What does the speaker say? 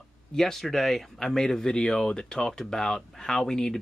Yesterday, I made a video that talked about how we need to